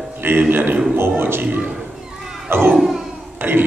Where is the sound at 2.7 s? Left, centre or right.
Centre.